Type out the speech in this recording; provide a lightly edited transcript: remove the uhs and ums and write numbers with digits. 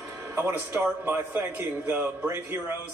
I want to start by thanking the brave heroes.